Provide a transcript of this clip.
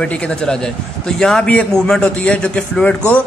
के अंदर चला जाए। तो यहाँ भी एक मूवमेंट होती है जो कि फ्लूइड को।